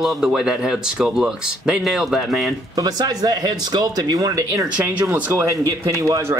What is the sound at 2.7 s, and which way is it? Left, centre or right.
Speech, right.